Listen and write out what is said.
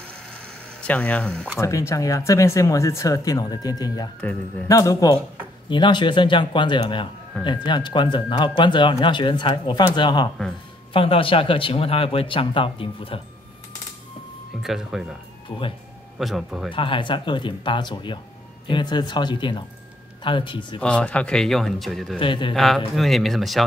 降压很快。这边降压，这边是因为是测电容的电压。对对对。那如果你让学生这样关着有没有？哎，这样关着，然后关着哦，你让学生拆，我放着哈，放到下课，请问它会不会降到0伏特？应该是会吧。不会。为什么不会？它还在2.8左右，因为这是超级电容，它的体质不哦，它可以用很久就对了。对对对。啊，因为也没什么消。